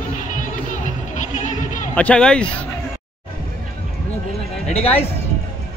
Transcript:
अच्छा guys, ready guys.